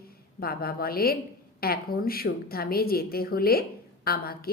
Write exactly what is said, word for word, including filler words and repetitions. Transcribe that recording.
বাবা বলেন, এখন সুখধামে যেতে হলে আমাকে।